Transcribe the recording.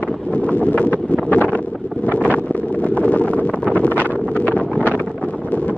(no speech)